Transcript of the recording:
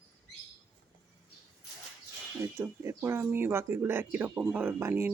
এই তো, এরপর আমি বাকিগুলো একই রকমভাবে বানিয়ে।